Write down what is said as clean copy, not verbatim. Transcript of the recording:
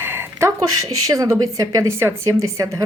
Також ще знадобиться 50-70